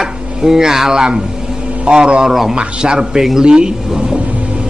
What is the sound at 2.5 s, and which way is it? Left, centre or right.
Speech, centre.